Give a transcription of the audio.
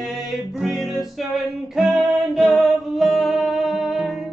They breed a certain kind of life.